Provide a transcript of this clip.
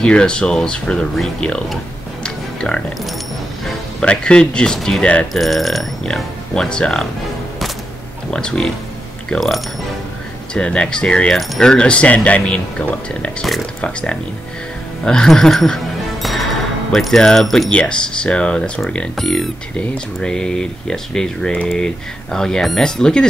Hero Souls for the Reguild. Darn it. But I could just do that at the, you know, once we go up to the next area. Or ascend, I mean. Go up to the next area. What the fuck's that mean? But yes, so that's what we're gonna do. Today's raid, yesterday's raid. Oh yeah, look at this.